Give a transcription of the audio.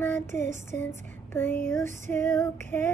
My distance, but you still care.